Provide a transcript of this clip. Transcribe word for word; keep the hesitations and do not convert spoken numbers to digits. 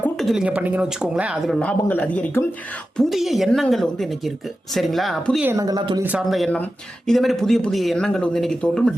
கூட்டு தொழில் பண்ணீங்கன்னு வச்சுக்கோங்களேன், அதில் லாபங்கள் அதிகரிக்கும். புதிய எண்ணங்கள் வந்து இன்னைக்கு இருக்குது, சரிங்களா? புதிய எண்ணங்கள்லாம் தொழில் சார்ந்த எண்ணம், இதே மாதிரி புதிய புதிய எண்ணங்கள் வந்து இன்னைக்கு தோன்றும்.